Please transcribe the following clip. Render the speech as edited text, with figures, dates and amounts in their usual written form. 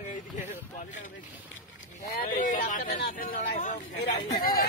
এইদিকে।